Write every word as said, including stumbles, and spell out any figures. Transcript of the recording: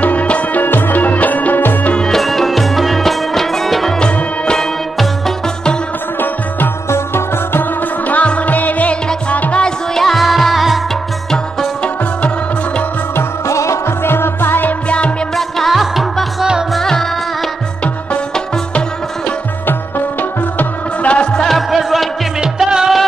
مامونه ویل د کاکا زویا، که بې وفا یم بیا مې مړه کا خون بخښمه. دا ستا په ژوند کې مې تا.